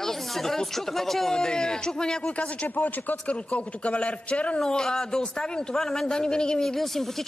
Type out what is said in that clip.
Се допуска такова поведение. Чухме, някой каза, че е повече коцкар, отколкото кавалер вчера, но да оставим това. На мен Дани винаги ми е бил симпатичен.